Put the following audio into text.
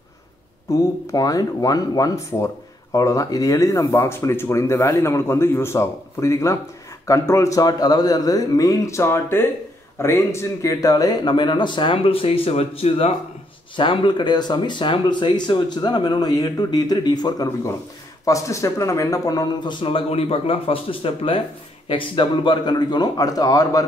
2.114. அவ்வளோதான். இது எழுதி நம்ம பாக்ஸ் பண்ணி வச்சுக்கணும். இந்த வேல்யூ நம்மளுக்கு வந்து யூஸ் ஆகும். புரியுதுங்களா? கண்ட்ரோல் சார்ட், அதாவது அந்த மீன் சார்ட்டு ரேஞ்சுன்னு கேட்டாலே நம்ம என்னென்னா சாம்பிள் சைஸை வச்சு தான், சாம்பிள் கிடையாது சாமி, சாம்பிள் சைஸை வச்சு தான் நம்ம என்ன A2 D3 D4 கண்டுபிடிக்கணும். ஃபஸ்ட்டு ஸ்டெப்பில் நம்ம என்ன பண்ணணும், ஃபஸ்ட்டு நல்லா கவனி பார்க்கலாம். ஃபஸ்ட்டு ஸ்டெப்பில் X double bar கண்டுபிடிக்கணும், அடுத்து ஆர் பார்.